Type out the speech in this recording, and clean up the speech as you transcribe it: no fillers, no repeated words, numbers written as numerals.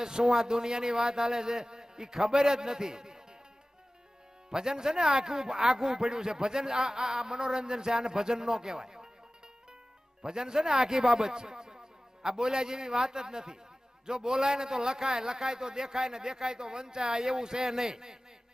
શું આ દુનિયાની વાત હાલે છે એ ખબર જ નથી. ભજન છે ને આખું આઘું પડ્યું છે. ભજન આ મનોરંજન છે, આને ભજન નો કહેવાય. ભજન છે ને આખી બાબત છે, આ બોલ્યા જેવી વાત જ નથી. જો બોલાય ને તો લખાય, લખાય તો દેખાય ને દેખાય તો વંચાય, એવું છે નહીં.